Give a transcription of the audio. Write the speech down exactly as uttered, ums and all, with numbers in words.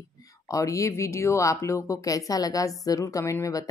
और ये वीडियो आप लोगों को कैसा लगा ज़रूर कमेंट में बताएं।